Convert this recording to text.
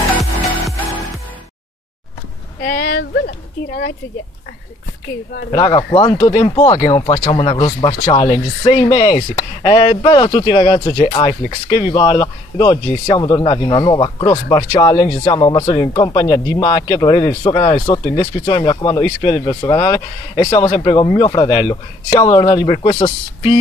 Bella a tutti ragazzi di Alex che vi parla. Raga, quanto tempo ha che non facciamo una crossbar challenge? 6 mesi! Bella a tutti ragazzi, c'è iFlex che vi parla. Ed oggi siamo tornati in una nuova crossbar challenge. Siamo come al solito in compagnia di Macchia. Troverete il suo canale sotto in descrizione, mi raccomando iscrivetevi al suo canale. E siamo sempre con mio fratello. Siamo tornati per questa sfida.